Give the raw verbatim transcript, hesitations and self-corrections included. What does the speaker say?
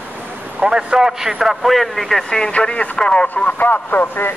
Come soci tra quelli che si ingeriscono sul fatto se